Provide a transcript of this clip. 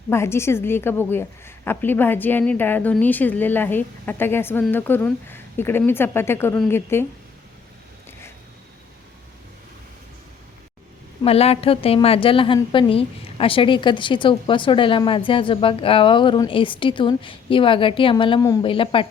भाजी शिजली का बघूया. आपली भाजी आणि डाळ दोन्ही शिजलेलं आहे. आता गॅस बंद करून इकडे मी चपात्या करून घेते. मला आठवते, माझ्या लहानपणी आषाढी एकादशीचा उपवास सोडायला माझे आजोबा गावावरून STतून ही वाघाटी आम्हाला मुंबईला पाठवायचे.